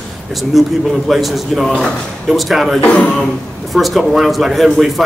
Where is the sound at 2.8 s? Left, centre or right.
Left.